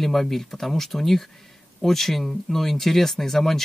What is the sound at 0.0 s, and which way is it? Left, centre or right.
Speech, centre.